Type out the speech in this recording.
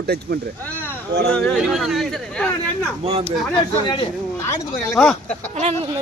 Touch பண்றேன். அண்ணா.